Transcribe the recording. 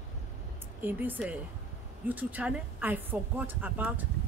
In this YouTube channel, I forgot about.